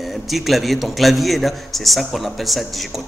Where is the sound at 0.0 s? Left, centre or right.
Centre.